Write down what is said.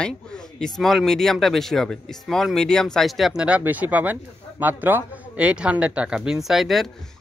Small মিডিয়ামটা বেশি হবে, small medium সাইজটা আপনারা বেশি পাবেন, মাত্র 800 টাকা। বিন সাইদের।